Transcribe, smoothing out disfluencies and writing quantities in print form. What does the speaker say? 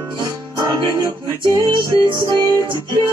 Огонек надежды светит.